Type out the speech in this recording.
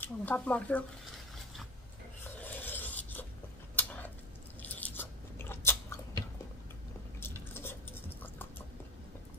दाँत मार्यो।